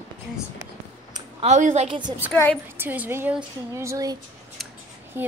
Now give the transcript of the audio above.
Always like and subscribe to his videos. He